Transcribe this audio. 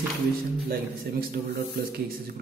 Equation like this: mx double dot plus kx is equal.